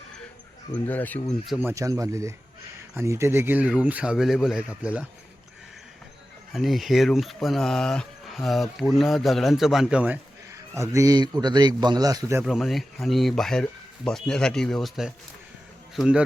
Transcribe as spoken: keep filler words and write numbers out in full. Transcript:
सुंदर अशी उंच मचान बांधलेली आहे आणि इथे देखील रूम्स अवेलेबल आहेत आपल्याला. आणि हे रूम्स पण अ, अ, पूर्ण दगडांचं बांधकाम आहे, अगदी कुठंतरी एक बंगला असतो त्याप्रमाणे. आणि बाहेर बसण्यासाठी व्यवस्था आहे सुंदर.